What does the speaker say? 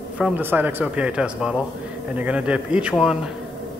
From the Cidex OPA test bottle, and you're going to dip each one.